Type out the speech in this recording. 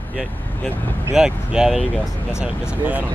Yeah, there you go. Ya se apagaron.